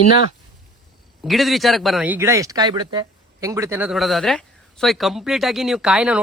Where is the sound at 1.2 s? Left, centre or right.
Centre.